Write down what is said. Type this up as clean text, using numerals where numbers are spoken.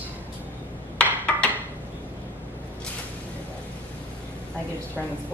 I can just turn this.